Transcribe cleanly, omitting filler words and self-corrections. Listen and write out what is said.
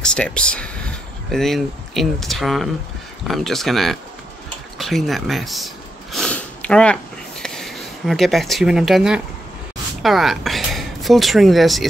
Steps. But then in time, I'm just going to clean that mess. All right, I'll get back to you when I'm done that. All right, filtering this is